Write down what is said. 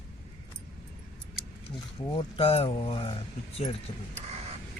இது போட்டால் பிச்சை எடுத்துக்கணும்.